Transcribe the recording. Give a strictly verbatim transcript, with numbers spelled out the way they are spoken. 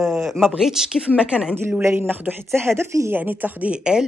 ما بغيتش كيف ما كان عندي الأولاني ناخذ حتى هذا فيه، يعني تاخديه L.